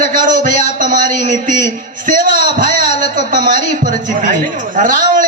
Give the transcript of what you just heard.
रकाडो भैया तमारी नीती, सेवा भाया लच तमारी परिचिती। रावणे।